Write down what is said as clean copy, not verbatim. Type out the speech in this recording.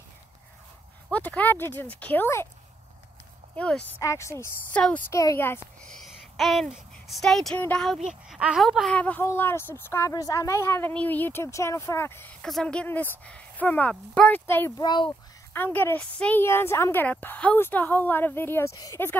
What the crap, did you just kill it? It was actually so scary, guys. And stay tuned. I hope I have a whole lot of subscribers. I may have a new YouTube channel because I'm getting this for my birthday, bro. I'm gonna see you. I'm gonna post a whole lot of videos. It's